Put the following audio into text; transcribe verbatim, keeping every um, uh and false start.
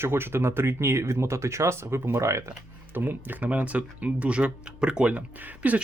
Хочете на три дні відмотати час, ви помираєте. Тому, як на мене, це дуже прикольно. Після